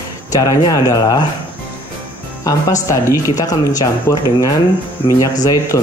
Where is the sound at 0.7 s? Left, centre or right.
Left.